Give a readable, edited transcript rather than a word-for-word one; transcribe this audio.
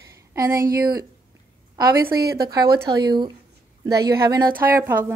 And then you, obviously the car will tell you that you're having a tire problem.